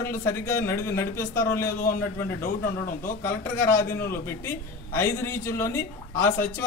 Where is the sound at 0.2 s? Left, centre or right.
Centre.